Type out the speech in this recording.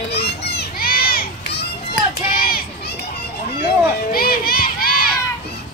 Let's go, Ted. What do you want?